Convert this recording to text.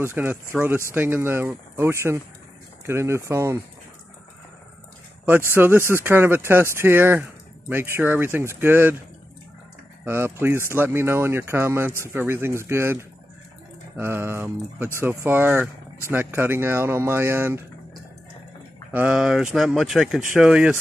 Was going to throw this thing in the ocean, get a new phone. But so this is kind of a test here. Make sure everything's good. Please let me know in your comments if everything's good. But so far, it's not cutting out on my end. There's not much I can show you.